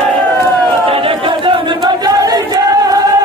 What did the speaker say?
तेरे कदम बदल के।